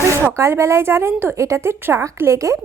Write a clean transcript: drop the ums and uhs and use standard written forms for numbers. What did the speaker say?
সকালবেলায় জানেন তো এটাতে ট্রাক লেগে।